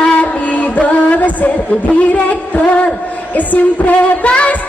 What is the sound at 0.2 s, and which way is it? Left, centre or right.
Train, left.